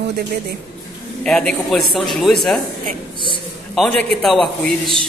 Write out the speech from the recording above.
DVD. É a decomposição de luz, é? É. Onde é que está o arco-íris?